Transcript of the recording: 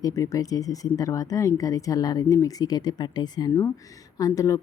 Prepare చేసేసిన తర్వాత ఇంకా అది చల్లారింది, మిక్సీకి అయితే పట్టేశాను. అంతలో.